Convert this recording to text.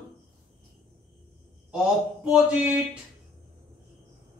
Opposite.